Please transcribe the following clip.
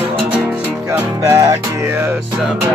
Won't you come back here sometime?